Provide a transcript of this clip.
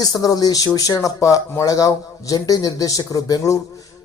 ಈ ಸಂದರ್ಭದಲ್ಲಿ ಶಿವಶರಣಪ್ಪ ಮೊಳಗಾಂವ್, ಜಂಟಿ ನಿರ್ದೇಶಕರು, ಬೆಂಗಳೂರು.